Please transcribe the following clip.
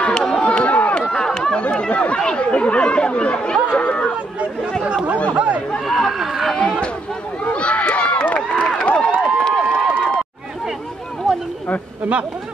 Ma.